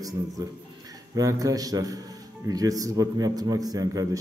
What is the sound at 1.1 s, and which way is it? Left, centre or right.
A man's voice, centre.